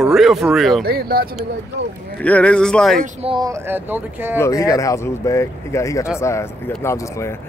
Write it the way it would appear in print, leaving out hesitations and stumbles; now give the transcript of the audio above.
For real, for real. They not to let go, man. Yeah, this is like First small at Doja Cat. Look, he got a House of Hoops bag. He got your size. He got, no, I'm just playing.